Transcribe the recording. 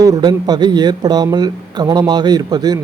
பகை ஏற்படாமல் கவனமாக இருப்பது.